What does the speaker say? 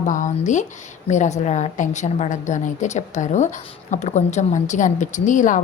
బాగుంది, మీరు అసలు టెన్షన్ పడద్దు అని అయితే చెప్పారు. అప్పుడు కొంచెం మంచిగా అనిపించింది. ఇలా.